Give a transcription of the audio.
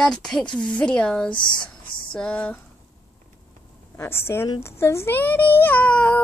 Dad picked videos, so that's the end of the video.